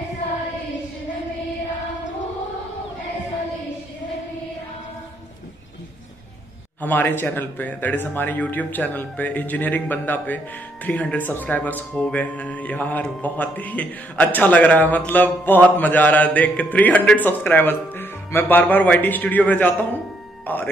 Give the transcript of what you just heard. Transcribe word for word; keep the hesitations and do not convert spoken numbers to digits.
हमारे चैनल पे, that is हमारे यूट्यूब चैनल पे इंजीनियरिंग बंदा पे तीन सौ सब्सक्राइबर्स हो गए हैं यार। बहुत ही अच्छा लग रहा है, मतलब बहुत मजा आ रहा है देख के तीन सौ सब्सक्राइबर्स। मैं बार बार Y T studio में जाता हूँ और।